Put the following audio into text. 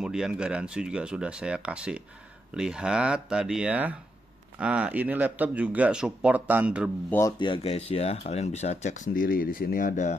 Kemudian garansi juga sudah saya kasih lihat tadi ya. Ini laptop juga support Thunderbolt ya guys ya. Kalian bisa cek sendiri. Di sini ada